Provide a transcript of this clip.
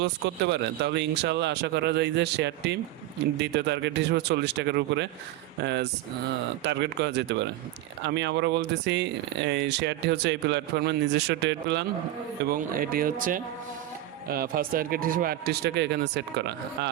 Close করতে পারে, তাহলে ইনশাআল্লাহ আশা করা যায় যে শেয়ারটি দ্বিতীয় টার্গেট হিসেবে 40 টাকার উপরে টার্গেট করা যেতে পারে। আমি আবারও বলতেছি, এই শেয়ারটি হচ্ছে এই প্ল্যাটফর্মের নিজস্ব ট্রেড প্ল্যান এবং এটি হচ্ছে ফার্স্ট টার্গেট হিসেবে 38 টাকা এখানে সেট করা।